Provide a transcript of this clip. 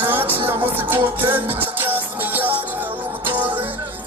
I must cocaine. Bitch, I can't see me yard in the room, I go.